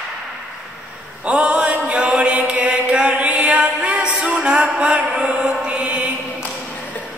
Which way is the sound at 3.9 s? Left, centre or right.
Right.